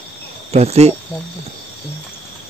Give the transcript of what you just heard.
Berarti.